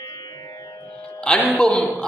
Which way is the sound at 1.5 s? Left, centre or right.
Centre.